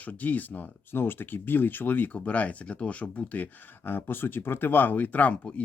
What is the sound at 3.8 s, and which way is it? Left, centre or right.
Speech, left.